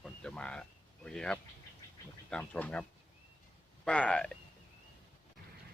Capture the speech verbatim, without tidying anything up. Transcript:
คนจะมาแล้วโอเคครับ มาติดตามชมครับ บาย.